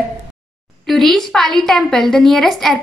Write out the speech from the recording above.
To reach Pali Temple, the nearest airport